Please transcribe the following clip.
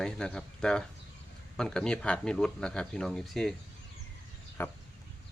นะครับ แต่ มันก็มีผาดมีรุดนะครับ พี่น้อง FC ครับ